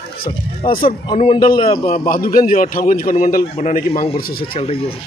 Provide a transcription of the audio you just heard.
Sir अनुमंडल बहादुरगंज और ठाकुरगंज का अनुमंडल बनाने की मांग बरसों से चल रही है सर।